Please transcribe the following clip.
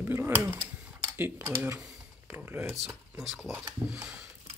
Убираю, и плеер отправляется на склад.